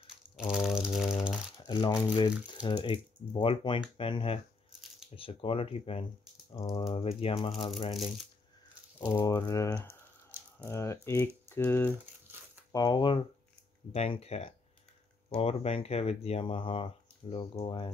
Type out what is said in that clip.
और along with एक ball point pen है, it's a quality pen और with Yamaha branding. और एक पावर बैंक है, पावर बैंक है with Yamaha logo.